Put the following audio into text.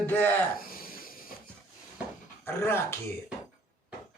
Де? Раки.